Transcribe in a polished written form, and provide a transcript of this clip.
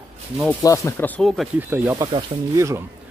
Но классных кроссовок каких-то я пока что не вижу.